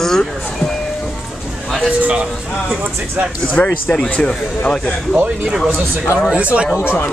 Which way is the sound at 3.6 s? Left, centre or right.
Left.